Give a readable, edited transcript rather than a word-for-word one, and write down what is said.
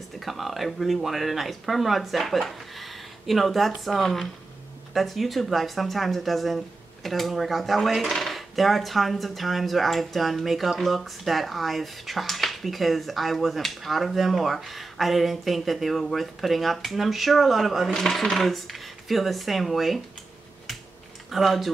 To come out. I really wanted a nice permrod set, but you know, that's YouTube life. Sometimes it doesn't work out that way. There are tons of times where I've done makeup looks that I've trashed because I wasn't proud of them or I didn't think that they were worth putting up. And I'm sure a lot of other YouTubers feel the same way about